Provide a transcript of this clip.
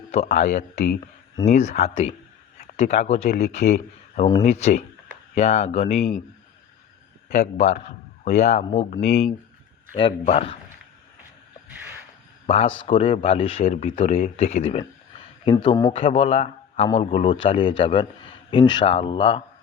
তো আয়াতটি নিজ হাতে একটি কাগজে লিখে এবং নিচে ইয়া গনি একবার, ইয়া মুগনি একবার ভাঁজ করে বালিশের ভিতরে রেখে দিবেন। কিন্তু মুখে বলা আমলগুলো চালিয়ে যাবেন ইনশাআল্লাহ।